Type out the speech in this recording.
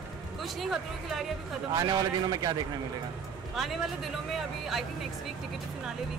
कुछ नहीं, खतरों के खिलाड़ी अभी खत्म। आने वाले दिनों में क्या देखने मिलेगा? आने वाले दिनों में अभी I think next week ticket to finale week.